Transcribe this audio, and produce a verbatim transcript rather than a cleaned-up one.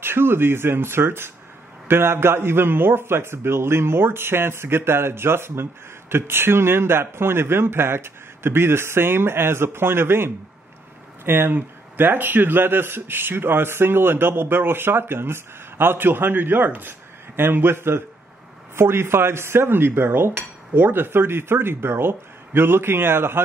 Two of these inserts, then I've got even more flexibility, more chance to get that adjustment to tune in that point of impact to be the same as the point of aim. And that should let us shoot our single and double barrel shotguns out to a hundred yards. And with the forty-five seventy barrel or the thirty thirty barrel, you're looking at a hundred.